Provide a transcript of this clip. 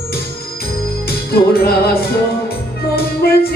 돌아서 눈물.